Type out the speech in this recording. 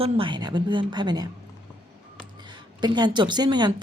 ต้นใหม่นะเพื่อนๆไพ่ใบเนี้ย เป็นการจบสิ้นเป็นการ